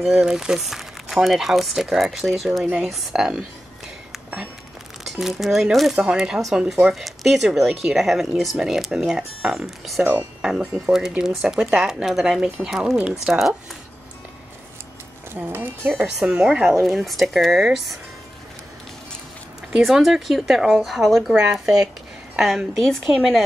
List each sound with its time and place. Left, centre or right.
0.0 s speech: centre
5.0 s speech: centre
6.9 s speech: centre
10.0 s speech: centre
13.3 s speech: right
15.4 s speech: right
16.2 s speech: centre
16.8 s speech: centre
19.8 s speech: centre
23.1 s speech: centre